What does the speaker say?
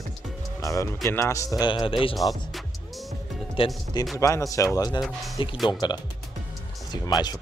Nou, we hebben hem een keer naast deze gehad. De tint is bijna hetzelfde, hij is net een tikje donkerder. Of die van mij is.